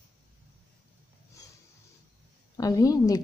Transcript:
अभी।